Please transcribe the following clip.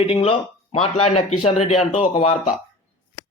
మీటింగ్లో మాట్లాడిన కిషన్ రెడ్డి అంటూ ఒక వార్త.